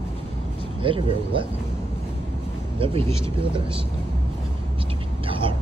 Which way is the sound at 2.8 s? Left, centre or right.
Right.